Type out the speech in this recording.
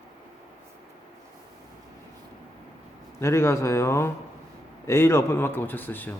내려가서요. A를 어법에 맞게 고쳐 쓰시오.